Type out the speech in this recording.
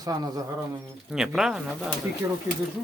Сана за гараном. Ні, правильно, да. Скільки років держу.